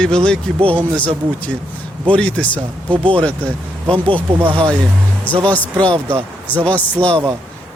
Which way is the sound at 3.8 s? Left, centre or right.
Right.